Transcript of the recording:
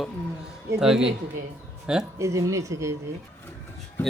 তাকে হ্যাঁ। এই যেমনি থেকে।